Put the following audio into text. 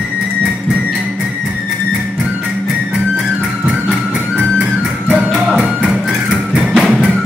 (no speech)